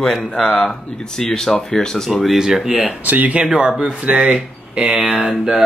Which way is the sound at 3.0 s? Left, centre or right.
Right.